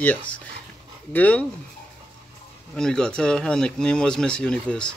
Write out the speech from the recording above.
Yes. Girl, when we got her, her nickname was Miss Universe.